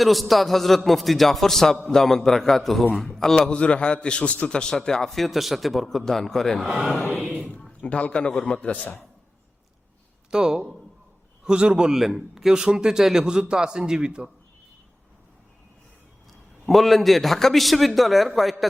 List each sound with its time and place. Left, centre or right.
0.0 s a man's voice: centre
3.5 s a man's voice: left; by 6.6 s centre
6.7 s a man's voice: centre
7.8 s a man's voice: left
10.3 s a man's voice: centre
11.9 s a man's voice: centre
16.6 s a man's voice: centre